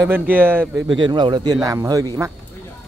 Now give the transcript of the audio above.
Bên kia đúng đầu là tiền làm hơi bị mắc.